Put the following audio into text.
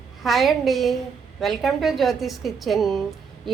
Hi అండి, welcome to Jyothi's kitchen.